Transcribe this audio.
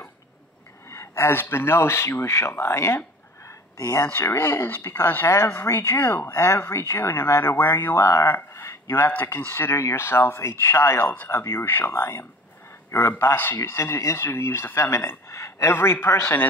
As Benos Yerushalayim? The answer is because every Jew, no matter where you are, you have to consider yourself a child of Yerushalayim. You're a bas, use the feminine. Every person